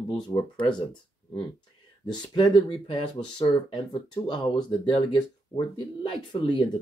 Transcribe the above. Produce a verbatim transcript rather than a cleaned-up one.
Were present. Mm. The splendid repast was served, and for two hours the delegates were delightfully entertained.